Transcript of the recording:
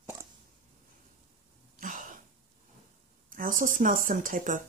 I also smell some type of